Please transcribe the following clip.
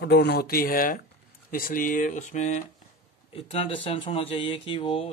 Down होती है, इसलिए उसमें इतना डिस्टेंस होना चाहिए कि वो।